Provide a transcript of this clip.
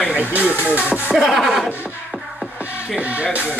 And he is moving. King, that's it.